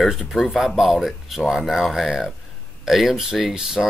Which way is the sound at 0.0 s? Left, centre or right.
Centre.